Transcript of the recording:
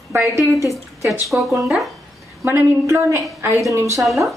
బయటివి తెచ్చుకోకుండా మనం ఇంట్లోనే 5 నిమిషాల్లో.